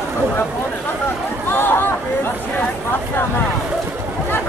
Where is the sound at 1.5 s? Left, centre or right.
Left.